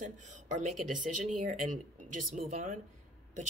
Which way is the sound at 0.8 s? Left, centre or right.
Right.